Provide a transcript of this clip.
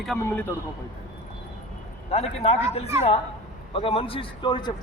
మిమ్మల్ని తొడుకోపోతాడు. దానికి నాకు తెలిసిన ఒక మనిషి స్టోరీ చెప్తాను.